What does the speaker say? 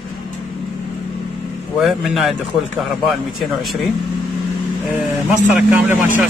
ومن دخول الكهرباء 220. مسطرة كاملة مال.